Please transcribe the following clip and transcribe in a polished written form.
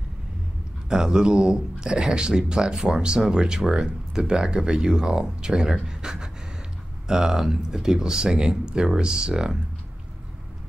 Little, actually, platforms, some of which were the back of a U-Haul trailer, of people singing. There was.